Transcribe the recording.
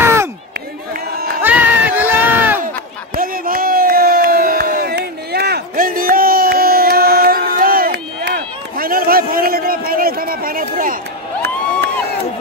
India, India, India. Final ଭାଇ, final ଉଠାମା, final ଉଠାମା, final ପୁରା।